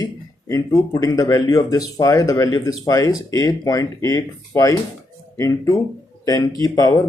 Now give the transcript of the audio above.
Into putting the value of this phi, the value of this phi is 8.85 into 10 की power.